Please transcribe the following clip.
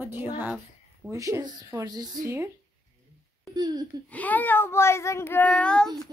What do you have wishes for this year? Hello, boys and girls.